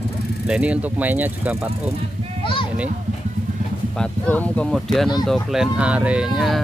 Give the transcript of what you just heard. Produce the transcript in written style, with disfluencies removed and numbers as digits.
Nah, ini untuk mainnya juga 4 ohm. Ini 4 ohm. Kemudian untuk line array-nya